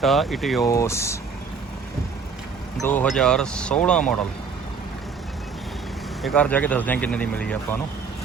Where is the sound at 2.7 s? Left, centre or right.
Centre.